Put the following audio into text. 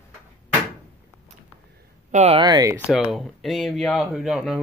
Alright, so any of y'all who don't know